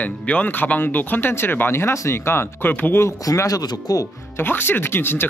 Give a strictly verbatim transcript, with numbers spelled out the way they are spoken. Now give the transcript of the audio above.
면 가방도 컨텐츠를 많이 해놨으니까 그걸 보고 구매하셔도 좋고, 확실히 느낌 진짜.